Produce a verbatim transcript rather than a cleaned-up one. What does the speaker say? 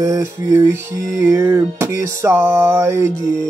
If you're here beside you.